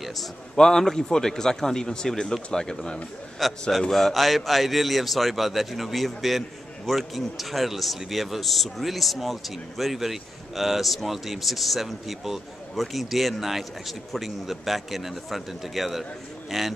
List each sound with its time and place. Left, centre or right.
0.0 s a man's voice: centre
0.6 s a man's voice: centre
3.4 s a man's voice: centre